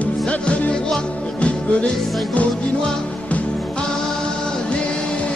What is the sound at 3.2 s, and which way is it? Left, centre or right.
Music, centre.